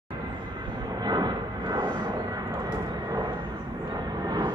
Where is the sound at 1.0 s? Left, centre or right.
Right.